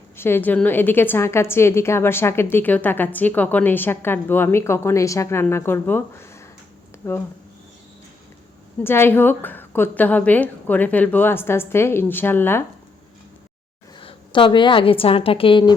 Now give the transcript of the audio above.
সেই জন্য এদিকে চা খাচ্ছি, এদিকে আবার শাকের দিকেও তাকাচ্ছি, কখন এই শাক কাটবো আমি, কখন এই শাক রান্না করব। তো যাই হোক, করতে হবে, করে ফেলবো আস্তে আস্তে ইনশাল্লাহ। তবে আগে চাটা খেয়ে নিব।